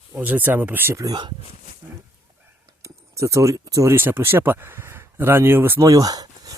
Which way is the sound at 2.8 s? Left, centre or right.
Right.